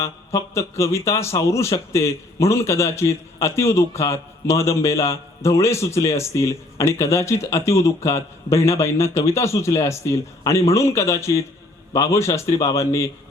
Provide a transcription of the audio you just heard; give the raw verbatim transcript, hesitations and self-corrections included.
फक्त कविता सावरू शकते. म्हणून कदाचित अतीव दुःखात महदंबेला धवळे सुचले असतील आणि कदाचित अतीव दुःखात बहिणाबाईंना कविता सुचल्या असतील आणि म्हणून कदाचित बाबूशास्त्री बाबांनी.